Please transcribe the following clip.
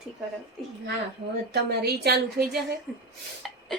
કરાવતી. હા, હવે તમારે ઈ ચાલુ થઈ જશે.